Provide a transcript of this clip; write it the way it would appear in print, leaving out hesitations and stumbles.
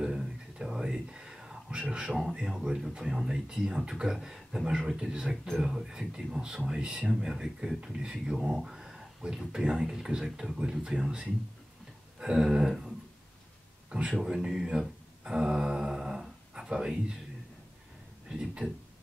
Etc. Et en cherchant, et en Guadeloupe et en Haïti, en tout cas, la majorité des acteurs, effectivement, sont haïtiens, mais avec tous les figurants guadeloupéens et quelques acteurs guadeloupéens aussi. Quand je suis revenu à Paris, j'ai dit peut-être.